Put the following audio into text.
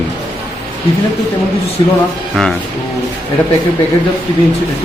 টিফিনে তো তেমন কিছু ছিল না। হ্যাঁ। তো এটা প্যাকেট টিফিন।